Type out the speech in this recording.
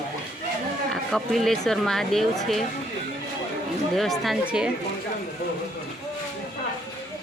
આ કપિલેશ્વર મહાદેવ છે, દેવસ્થાન છે.